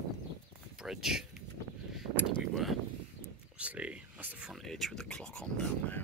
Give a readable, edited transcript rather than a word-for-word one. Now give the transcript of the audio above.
Bridge that we were. Obviously, that's the frontage with the clock on down there.